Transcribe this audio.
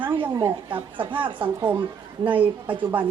ทั้งยังเหมาะกับสภาพสังคมในปัจจุบัน